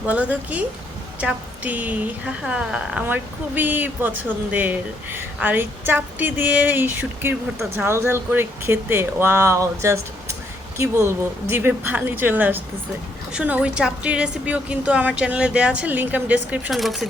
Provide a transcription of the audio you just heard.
বলো তো কি? চাপটি। হাহা, আমার খুবই পছন্দের। আর এই চাপটি দিয়ে এই শুটকির ভর্তা ঝাল ঝাল করে খেতে, ওয়াও, জাস্ট কি বলবো, জিভে পানি চলে আসতেছে। শোনো, ওই চাপটির রেসিপিও কিন্তু আমার চ্যানেলে দেওয়া আছে, লিঙ্ক আমি ডেসক্রিপশন বক্সে।